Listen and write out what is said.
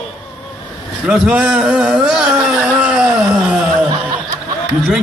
You drink.